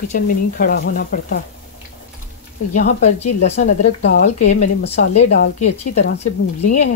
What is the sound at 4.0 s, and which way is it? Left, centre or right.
Speech, left.